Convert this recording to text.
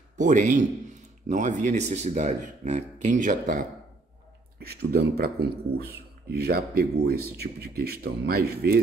Porém, não havia necessidade, né? Quem já está estudando para concurso e já pegou esse tipo de questão mais vezes,